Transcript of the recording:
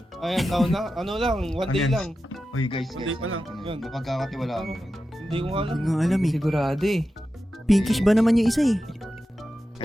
Ayan, taon na. Ano lang, one day Ano yan? lang. Uy, guys, One day pa lang. Ano, Yun. mapagkakatiwalaan mo yun. Hindi ko nga alam. Hindi nga alam eh. Sigurado eh. Pinkish ba naman yung isa eh?